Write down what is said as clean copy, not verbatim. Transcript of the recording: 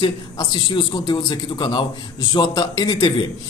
Assistir os conteúdos aqui do canal JNTV.